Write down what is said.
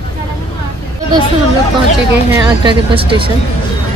तो दोस्तों हम लोग पहुँचे गए हैं आगरा के बस स्टेशन।